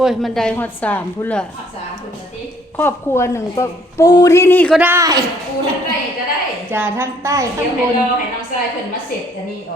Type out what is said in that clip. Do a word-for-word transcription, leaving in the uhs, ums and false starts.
อ้ยมันได้ฮอดสามพุ่นละ สามคนละติ ครอบครัวหนึ่งก็ปูที่นี่ก็ได้ ปูทางใต้ก็ได้ จ้าทั้งใต้ เดี๋ยว ข้างบน ให้รอให้น้องชายเพิ่นมาเสร็จอันนี้.